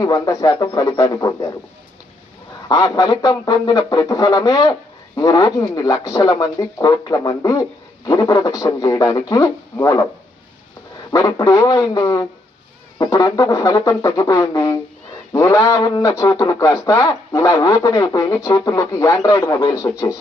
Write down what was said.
100% ఫలితాన్ని పొందారు. ఆ ఫలితం పొందిన ప్రతిఫలమే ఈరోజు ఇన్ని లక్షల మంది, కోట్ల మంది గిరి ప్రదక్షిణ చేయడానికి మూలం. మరి ఇప్పుడు ఏమైంది? ఇప్పుడు ఎందుకు ఫలితం తగ్గిపోయింది? ఇలా ఉన్న చేతులు కాస్త ఇలా ఓపెన్ అయిపోయింది, చేతుల్లోకి ఆండ్రాయిడ్ మొబైల్స్ వచ్చేసి.